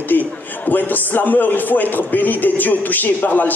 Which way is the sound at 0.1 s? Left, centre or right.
Left.